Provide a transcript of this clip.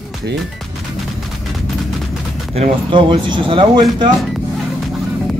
¿Sí? Tenemos dos bolsillos a la vuelta.